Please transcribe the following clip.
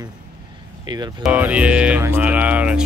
इधर और ये हमारा।